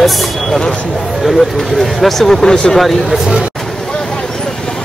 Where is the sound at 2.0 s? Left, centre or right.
Centre.